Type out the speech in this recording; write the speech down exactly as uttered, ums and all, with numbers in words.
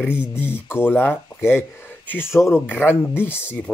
Ridicola, ok? Ci sono grandissimi